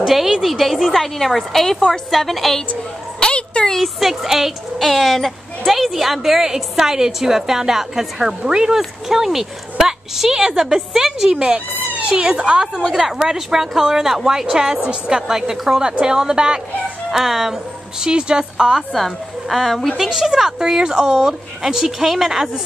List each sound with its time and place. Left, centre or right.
0.0 s a woman's voice: centre
3.2 s a sound: left
3.7 s a woman's voice: centre
4.7 s a woman's voice: centre; by 16.6 s right
17.1 s a woman's voice: centre
18.0 s a woman's voice: right
18.8 s a woman's voice: centre